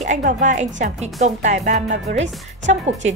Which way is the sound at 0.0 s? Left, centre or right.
Right.